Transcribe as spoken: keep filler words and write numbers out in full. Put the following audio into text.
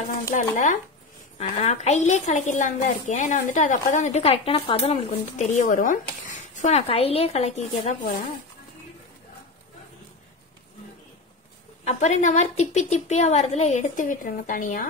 கலக்கணும்லாம் இல்லை, நான் கையிலே கலக்கிடலான்னு தான் இருக்கேன். ஏன்னா வந்துட்டு அது அப்போ தான் வந்துட்டு கரெக்டான பதம் நம்மளுக்கு வந்துட்டு தெரிய வரும். ஸோ நான் கையிலே கலக்கிக்க தான் போகிறேன். அப்புறம் இந்த மாதிரி திப்பி திப்பியாக வரதுல எடுத்து விட்டுருங்க தனியாக.